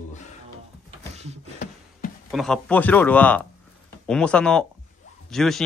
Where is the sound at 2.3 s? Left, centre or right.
Centre.